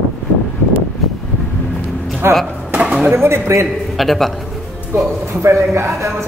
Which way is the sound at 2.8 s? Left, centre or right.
Right.